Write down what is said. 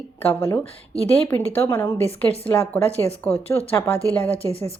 గవ్వలు. ఇదే పిండితో మనం బిస్కెట్స్ లాగా కూడా చేసుకోవచ్చు, చపాతీలాగా చేసేసుకోవచ్చు.